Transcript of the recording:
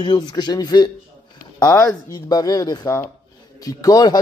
Tout ce que Hachem il fait. Az yidbarer lecha ki kol.